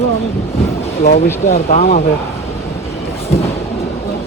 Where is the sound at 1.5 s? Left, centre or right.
Left.